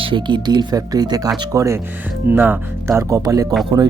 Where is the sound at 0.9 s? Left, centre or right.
Right.